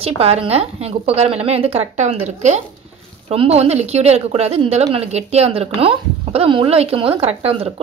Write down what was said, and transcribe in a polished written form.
பாருங்கள், எனக்கு உப்பு காரம் எல்லாமே வந்து கரெக்டாக வந்துருக்கு. ரொம்ப வந்து லிக்யூடாக இருக்கக்கூடாது, இந்த அளவுக்கு நல்லா கெட்டியாக வந்துருக்கணும். அப்போ தான் உள்ளே வைக்கும் போதும் கரெக்டாக வந்துருக்கும்.